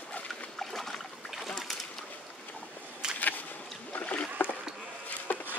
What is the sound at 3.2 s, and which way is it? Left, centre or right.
Boat, left.